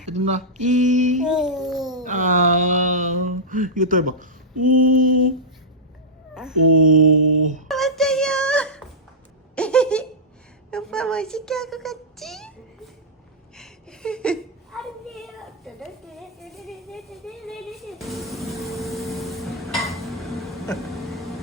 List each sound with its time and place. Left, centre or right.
0.0 s speech: right
1.2 s a child's voice: centre
2.0 s speech: right
6.7 s mantra: right
7.3 s speech: right
7.7 s a sound: centre
10.7 s a woman's voice: centre
13.6 s a sound: centre